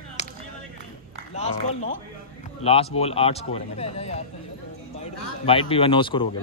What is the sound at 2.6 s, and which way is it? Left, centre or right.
Speech, centre.